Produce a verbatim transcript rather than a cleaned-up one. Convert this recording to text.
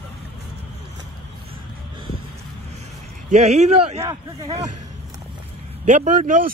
Yeah, he know. That bird knows.